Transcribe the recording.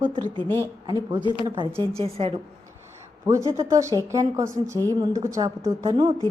కూతురు తినే అని పూజితను పరిచయం చేశాడు. పూజితతో షేక్ హ్యాండ్ కోసం చేయి ముందుకు చాపుతూ తను.